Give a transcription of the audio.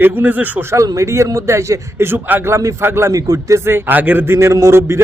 এগুলো যে সোশ্যাল মিডিয়ার মধ্যে এসে এসব আগলামি ফাগলামি করতেছে। আগের দিনের মুরব্বীরা।